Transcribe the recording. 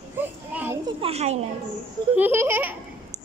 Tadi cakap hi Nali.